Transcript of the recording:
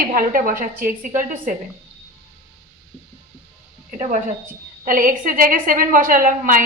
ভ্যালুটা বসাচ্ছি, x equal to 7, এটা বসাচ্ছি। তাহলে এক্সের জায়গায় 7 বসালাম।